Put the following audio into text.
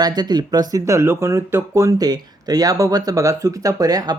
राज्यातील प्रसिद्ध लोकनृत्य कोणते? तर याबाबतचा बघा चुकीचा पर्याय.